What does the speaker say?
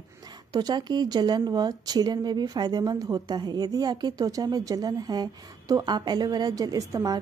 त्वचा की जलन व छीलन में भी फायदेमंद होता है। यदि आपकी त्वचा में जलन है तो आप aloe vera gel इस्तेमाल।